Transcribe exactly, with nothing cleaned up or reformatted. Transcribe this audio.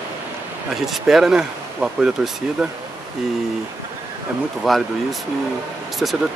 A gente espera, né, o apoio da torcida e é muito válido isso e o torcedor.